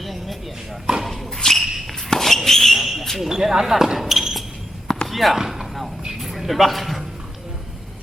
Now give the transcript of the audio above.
ยังไม่เปลี่ยนเหรอ โอ้โหยายอาร์ตตัด เชี่ย เห็นปะ